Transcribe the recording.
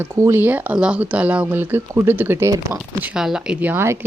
கூலியை அல்லாஹு தாலா உங்களுக்கு கொடுத்துக்கிட்டே இருப்பான் இன்ஷா அல்லாஹ். இது யாருக்கு?